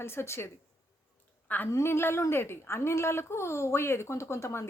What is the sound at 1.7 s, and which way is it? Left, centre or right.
A woman's voice, left.